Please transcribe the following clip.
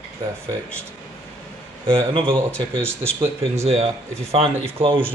They're fixed. Another little tip is the split pins there. If you find that you've closed